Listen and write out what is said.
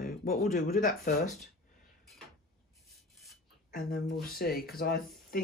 What we'll do that first, and then we'll see, because I think.